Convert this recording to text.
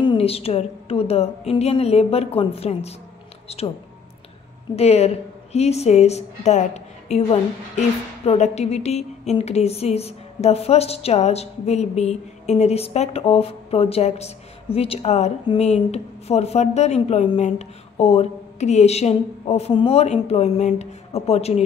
Minister to the Indian Labour Conference. Stop. There he says that even if productivity increases, the first charge will be in respect of projects which are meant for further employment or creation of more employment opportunities.